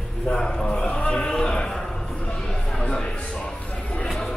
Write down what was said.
Nah, man.